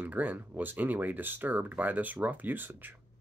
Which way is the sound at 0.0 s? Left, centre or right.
Right.